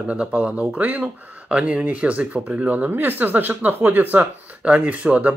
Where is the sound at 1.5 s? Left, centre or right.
Centre.